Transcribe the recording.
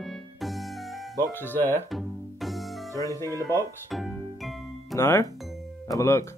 Box is there. Is there anything in the box? No? Have a look.